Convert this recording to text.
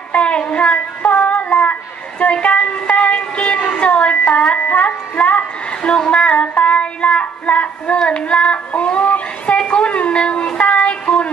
แป้งหักบ่ละ จ้วยกั๋นแป๋งกิ๋น จ้วยปาดผักละ ลุกมาไปละ ละเฮินละอู ใส่กุนนึ่งตายกุน